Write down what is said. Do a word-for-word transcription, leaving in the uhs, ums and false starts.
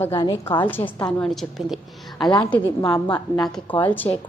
గానే కాల్ చేస్తాను అని చెప్పింది. అలాంటిది మా అమ్మ నాకు కాల్ చేయకుండా.